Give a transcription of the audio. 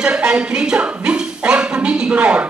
And creature which ought to be ignored.